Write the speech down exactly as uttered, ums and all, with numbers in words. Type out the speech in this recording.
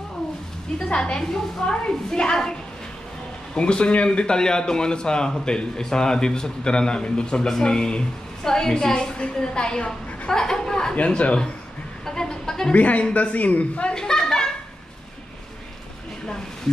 Oo. Dito sa atin? Yung card. Sila ate. Kung gusto niyo yung detalyadong ano sa hotel, eh sa dito sa titira namin, doon sa vlog ni So, ayun Missus guys, dito na tayo. Pa, ay, pa, ano? Yan siya. Oh. Pag ano, pag ano. Behind the scene. Pag ano ba? Wait lang.